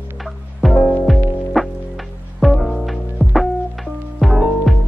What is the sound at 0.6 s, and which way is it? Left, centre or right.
Music, centre.